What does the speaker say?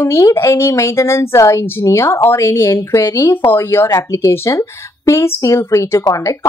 You need any maintenance engineer or any enquiry for your application, please feel free to contact.